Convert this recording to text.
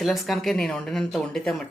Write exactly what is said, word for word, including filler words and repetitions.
Bachelors కనుక నేను వండినంత వండితే మట్టి.